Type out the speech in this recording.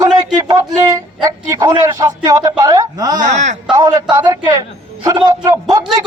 কি বদলি একটি খুনের শাস্তি হতে পারে? তাহলে তাদেরকে শুধুমাত্র বদলি।